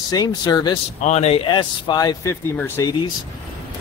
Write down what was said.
Same service on a S550 Mercedes.